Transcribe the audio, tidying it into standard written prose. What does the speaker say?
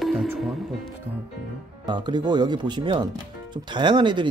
날 좋아하는 것 같기도 하고. 아, 그리고 여기 보시면 좀 다양한 애들이.